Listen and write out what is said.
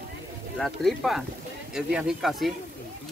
La tripa es bien rica así.